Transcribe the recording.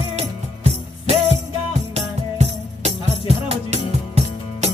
생각나네. 다 같이 할아버지.